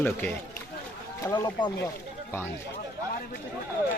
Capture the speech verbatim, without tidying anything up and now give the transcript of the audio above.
লোকে খেলালো পাঞ্জাব। পাঞ্জাব।